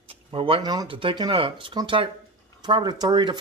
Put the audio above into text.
We're waiting on it to thicken up. It's going to take probably 3 to